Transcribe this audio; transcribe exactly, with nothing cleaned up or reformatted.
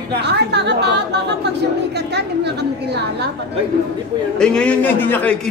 Ay, baka, baka, baka pag sumikat ka, hindi mo na kami kilala. Ay, hindi po yan. Eh ngayon nga, hindi niya kayo.